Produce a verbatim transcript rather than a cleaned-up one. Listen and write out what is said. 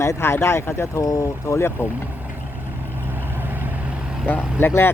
ไหนถ่ายได้เขาจะโทรโทรเรียกผม ก็แรกๆ